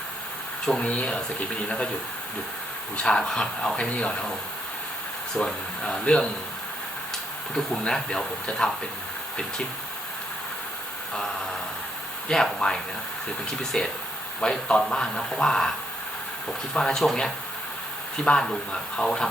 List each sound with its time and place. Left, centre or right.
0.6 s speech: centre
3.0 s speech: centre
5.4 s speech: centre
7.5 s speech: centre
11.1 s vehicle: centre
12.3 s speech: centre
16.7 s speech: centre